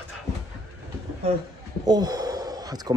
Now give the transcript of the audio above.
Oh, jetzt.